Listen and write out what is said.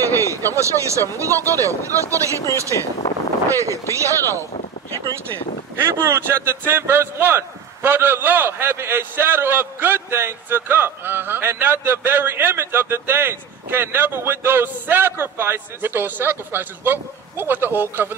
Hey, I'm going to show you something. We're going to go there. Let's go to Hebrews 10. Hey, leave your hat off. Hebrews 10. Hebrews chapter 10, verse 1. For the law having a shadow of good things to come, and not the very image of the things, can never with those sacrifices. With those sacrifices. What was the old covenant?